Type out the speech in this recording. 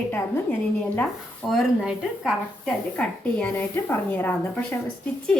ഇട്ടായിരുന്നു. ഞാൻ ഇനിയെല്ലാം ഓരോന്നായിട്ട് കറക്റ്റായിട്ട് കട്ട് ചെയ്യാനായിട്ട് പറഞ്ഞു തരാമെന്ന്. പക്ഷേ സ്റ്റിച്ച്.